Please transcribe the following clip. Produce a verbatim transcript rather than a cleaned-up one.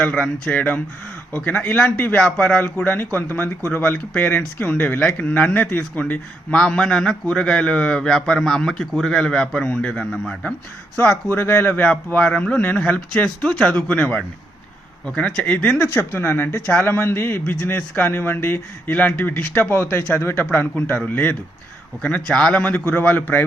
Run చేయడం, ఓకేనా? ఇలాంటి వ్యాపారాలు కూడా కొంతమంది కుర్రవాళ్ళకి పేరెంట్స్కి ఉండేవి. లైక్ నన్నే తీసుకోండి, మా అమ్మ నాన్న కూరగాయల వ్యాపారం, మా అమ్మకి కూరగాయల వ్యాపారం ఉండేదన్నమాట. సో ఆ కూరగాయల వ్యాపారంలో నేను హెల్ప్ చేస్తూ చదువుకునేవాడిని, ఓకేనా? చ- ఇది ఎందుకు చెప్తున్నానంటే చాలామంది బిజినెస్ కానివ్వండి ఇలాంటివి డిస్టర్బ్ అవుతాయి చదివేటప్పుడు అనుకుంటారు. లేదు, ఓకేనా? చాలామంది కుర్రవాళ్ళు ప్రైవేట్.